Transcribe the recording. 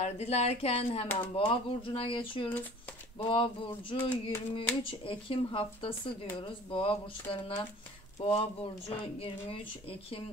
Dilerken hemen Boğa burcuna geçiyoruz. Boğa burcu 23 Ekim haftası diyoruz. Boğa burçlarına. Boğa burcu 23 Ekim.